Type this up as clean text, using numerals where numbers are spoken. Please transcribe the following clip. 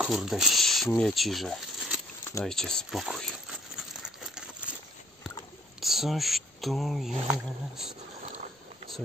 kurde śmieci, że dajcie spokój. Coś tu jest.